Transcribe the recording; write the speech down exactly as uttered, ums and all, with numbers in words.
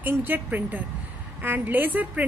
inkjet printer, and laser printer.